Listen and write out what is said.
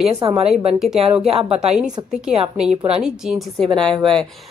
बढ़िया सा हमारा ये बन के तैयार हो गया। आप बता ही नहीं सकते कि आपने ये पुरानी जीन्स से बनाया हुआ है।